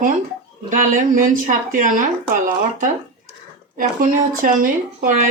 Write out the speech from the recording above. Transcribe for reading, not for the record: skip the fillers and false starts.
এখন ডালের মেন স্বাদটি আনার পালা, অর্থাৎ এখনই হচ্ছে আমি কড়াই।